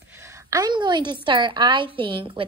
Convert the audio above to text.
I'm going to start, I think, with